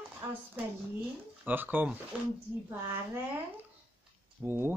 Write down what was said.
Aus Berlin. Ach komm. Und die waren. Wo?